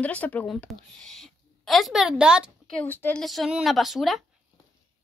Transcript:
Esta pregunta. ¿Es verdad que ustedes son una basura?